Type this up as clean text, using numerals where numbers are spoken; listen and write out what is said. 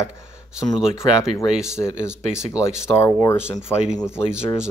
Some really crappy race that is basically like Star Wars and fighting with lasers.